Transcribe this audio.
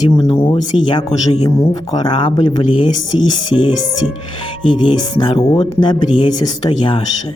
Мнози, якоже ему в корабль влезти и сести, и весь народ на брезе стояше.